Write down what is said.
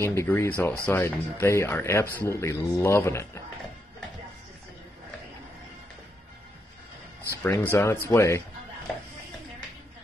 Degrees outside, and they are absolutely loving it. Spring's on its way.